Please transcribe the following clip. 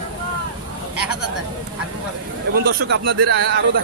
এবং দর্শক আপনাদের আরো।